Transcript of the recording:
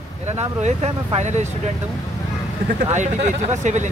मेरा नाम रोहित है, मैं final year student हूँ IIT BHU का सिविल।